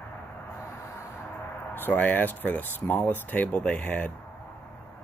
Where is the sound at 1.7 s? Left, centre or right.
Left.